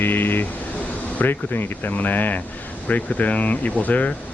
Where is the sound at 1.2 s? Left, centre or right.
Left.